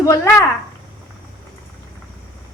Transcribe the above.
বললা?